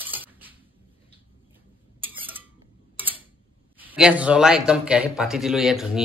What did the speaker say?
গেছ জ্বলাই একদম কেৰাহী পাতি দিলোঁ। এই ধুনীয়া।